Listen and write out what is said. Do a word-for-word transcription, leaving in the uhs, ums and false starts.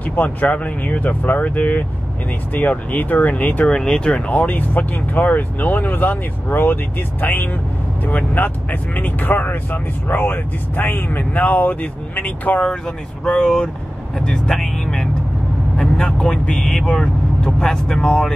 Keep on traveling here to Florida, and they stay out later and later and later, and all these fucking cars. No one was on this road at this time. There were not as many cars on this road at this time, and now there's many cars on this road at this time, and I'm not going to be able to pass them all.